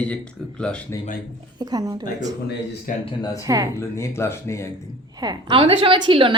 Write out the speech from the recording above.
এই যে ক্লাস নেই, এখানে রয়েছে। মাইক্রোফোনে এই যে স্ট্যান্ড ট্যান্ড আছে, এগুলো নিয়ে ক্লাস নেই একদিন। হ্যাঁ, আমাদের সময় ছিল না।